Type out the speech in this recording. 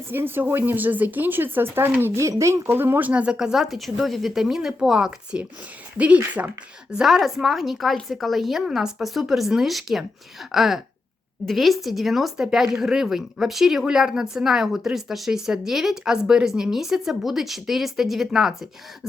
Він сьогодні вже закінчується, останній день, коли можна заказати чудові вітаміни по акції. Дивіться, зараз магній, кальцій, колаген у нас по суперзнижці 295 гривень. Вообще регулярна ціна його 369, а з березня місяця буде 419.